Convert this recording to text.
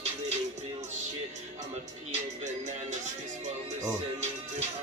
Oh.